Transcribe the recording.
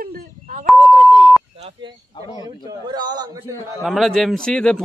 നമ്മളെ ജംഷീദ്.